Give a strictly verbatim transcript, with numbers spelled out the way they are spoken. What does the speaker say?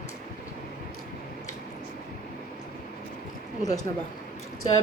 Oras na ba?